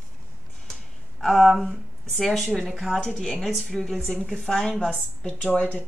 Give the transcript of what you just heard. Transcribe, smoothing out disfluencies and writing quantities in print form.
Sehr schöne Karte, die Engelsflügel sind gefallen. Was bedeutet